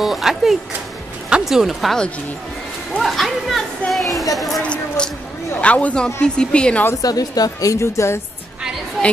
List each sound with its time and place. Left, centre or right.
0.0 s speech: centre
3.0 s speech: centre
3.9 s a sound: centre
4.6 s a sound: centre
5.6 s speech: centre
7.0 s speech: left